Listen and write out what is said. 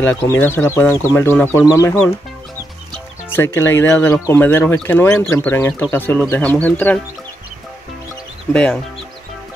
La comida se la puedan comer de una forma mejor. Sé que la idea de los comederos es que no entren, pero en esta ocasión los dejamos entrar. Vean.